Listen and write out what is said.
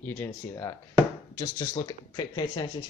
You didn't see that. Just look, pay attention.